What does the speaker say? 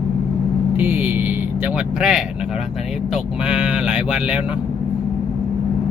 ที่จังหวัดแพร่นะครับตอนนี้ตกมาหลายวันแล้วเนาะ